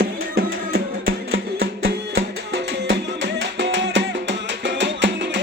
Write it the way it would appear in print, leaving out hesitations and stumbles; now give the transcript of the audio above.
ప్రజాక్షేమమే కోరే మార్గం.